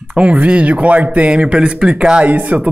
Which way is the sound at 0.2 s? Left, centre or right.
Right.